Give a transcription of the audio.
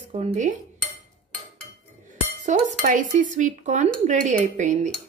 So spicy sweet corn ready అయిపోయింది.